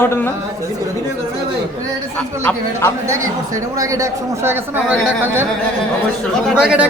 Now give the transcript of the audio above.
Hotel না? এটা change করলে কি হবে? এটা তো আপনি ডেকেই করছে, এটা ওর আগে ডেক সমস্যা হয়ে গেছে না, ওর আগে ডেক। অবশ্যই। ওর আগে ডেক।